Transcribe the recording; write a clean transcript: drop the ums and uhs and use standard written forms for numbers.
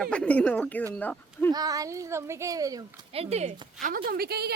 അപ്പൊ നീ നോക്കി നിന്നോ. ആ, തുമ്പിക്കൈ വരും. എന്നിട്ട് അമ്മ തുമ്പിക്കൈ.